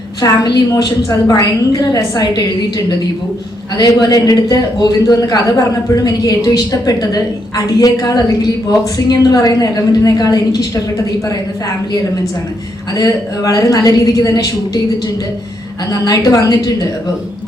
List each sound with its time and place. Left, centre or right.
0.2 s a woman's voice: left
1.3 s a woman's voice: left
12.9 s a woman's voice: left
15.9 s a woman's voice: left